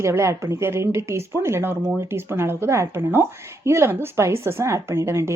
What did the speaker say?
லெவலில் ஆட் பண்ணிக்கிறேன். 2 டீஸ்பூன் இல்லைன்னா ஒரு 3 டீஸ்பூன் அளவுக்கு தான் ஆட் பண்ணணும். இதில் வந்து ஸ்பைசஸும் ஆட் பண்ணிட வேண்டியது.